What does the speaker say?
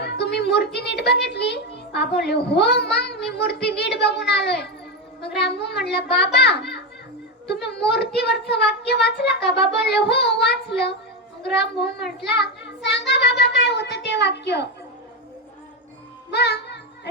तुम्ही मूर्ती नीट बघितली? बाबा म्हणले, हो, मग मी मूर्ती नीट बघून आलोय. मग रामभाऊ म्हणला, बाबा, तुम्ही मूर्तीवरचं वाक्य वाचलं का? बाबा म्हणले, हो, वाचलं. मग रामभाऊ म्हटला, सांगा बाबा, काय होतं ते वाक्य? मग.